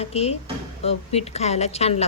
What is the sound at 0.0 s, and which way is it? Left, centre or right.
Speech, left.